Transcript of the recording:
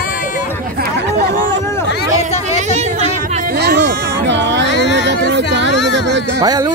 No, hay que aprovechar, hay que aprovechar. Vaya, Lula.